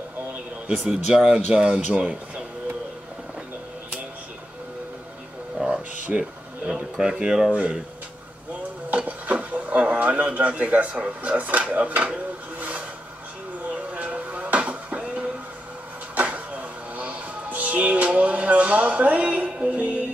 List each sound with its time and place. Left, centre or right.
0.8 s speech: centre
5.6 s a sound: right
6.1 s speech: centre
7.5 s speech: right
8.9 s speech: right
13.7 s a sound: right
16.2 s music: right